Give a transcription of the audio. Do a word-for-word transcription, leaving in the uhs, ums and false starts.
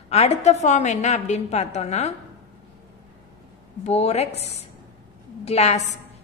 அடுத்த ஃபார்ம் என்ன அப்படின்னு பார்த்தோம்னா போரெக்ஸ் கிளாஸ்.